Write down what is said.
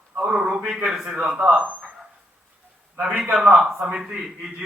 ಅವರು ರೂಪೀಕರಿಸಿದಂತ ನವೀಕರಣ ಸಮಿತಿ ಈ.